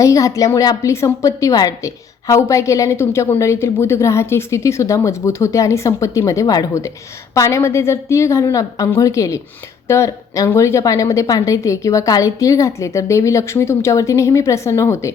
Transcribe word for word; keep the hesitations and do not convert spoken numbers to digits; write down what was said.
दही घातल्यामुळे आपली संपत्ती वाढते. हा उपाय केल्याने तुमच्या कुंडलीतील बुध ग्रहाची स्थितीसुद्धा मजबूत होते आणि संपत्तीमध्ये वाढ होते. पाण्यामध्ये जर तीळ घालून आंघोळ केली तर आंघोळीच्या पाण्यामध्ये पांढरे तीळ किंवा काळे तीळ घातले तर देवी लक्ष्मी तुमच्यावरती नेहमी प्रसन्न होते.